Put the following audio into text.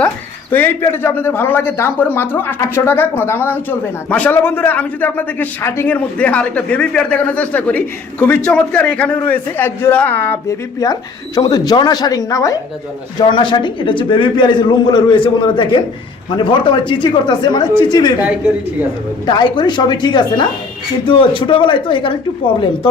তো এই পেয়ারটা যদি আপনাদের ভালো লাগে, দাম পড়ে মাত্র 800 টাকা, কোনো দামাদামি চলবে না। মাশাআল্লাহ বন্ধুরা, আমি যদি আপনাদেরকে শার্টিং এর মধ্যে আর একটা বেবি পেয়ার দেখানোর চেষ্টা করি, খুবই চমৎকার। এখানেও রয়েছে এক জোড়া বেবি পেয়ার, সম্ভবত জর্না শার্টিং না ভাই? এটা জর্না। জর্না শার্টিং। এটা হচ্ছে বেবি পেয়ার। এই যে লোমগুলো রয়েছে বন্ধুরা দেখেন, মানে বর্তমানে চিচি করতেছে, মানে চিচি বেবি। টাই করি ঠিক আছে ভাই। টাই করি সবই ঠিক আছে না, কিন্তু ছোটবেলায় তো এখানে একটু প্রবলেম।